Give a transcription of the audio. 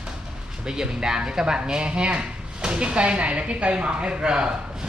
Bây giờ mình đàn cho các bạn nghe ha. Thì cái cây này là cái cây màu R.